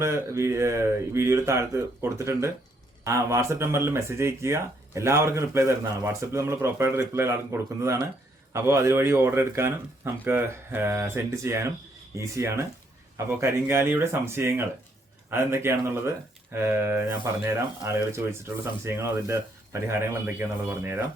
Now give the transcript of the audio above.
വീഡിയോയിൽ താഴത്ത് കൊടുത്തിട്ടുണ്ട്. ആ വാട്സപ്പ് നമ്പറിൽ മെസ്സേജ് അയക്കുക, എല്ലാവർക്കും റിപ്ലൈ തരുന്നതാണ്. വാട്സപ്പിൽ നമ്മൾ പ്രോപ്പറായിട്ട് റിപ്ലൈ എല്ലാവർക്കും കൊടുക്കുന്നതാണ്. അപ്പോൾ അതുവഴി ഓർഡർ എടുക്കാനും നമുക്ക് സെൻഡ് ചെയ്യാനും ഈസിയാണ്. അപ്പോൾ കരിങ്കാലിയുടെ സംശയങ്ങൾ അതെന്തൊക്കെയാണെന്നുള്ളത് ഞാൻ പറഞ്ഞുതരാം. ആളുകൾ ചോദിച്ചിട്ടുള്ള സംശയങ്ങളും അതിന്റെ പരിഹാരങ്ങൾ എന്തൊക്കെയാണെന്നുള്ളത് പറഞ്ഞുതരാം.